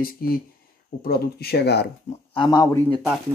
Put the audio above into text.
Que o produto que chegaram. A Maurínia tá aqui.